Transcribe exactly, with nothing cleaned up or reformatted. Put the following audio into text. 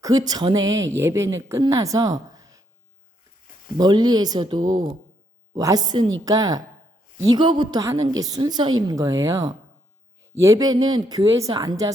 그 전에 예배는 끝나서 멀리에서도 왔으니까 이거부터 하는 게 순서인 거예요. 예배는 교회에서 앉아서.